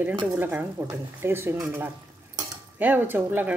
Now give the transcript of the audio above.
2 உருளைக்கிழங்கு போட்டுங்க, டேஸ்ட் இன்னும் நல்லாயிருக்கும். வேக வச்ச உருளைக்கிழங்கு.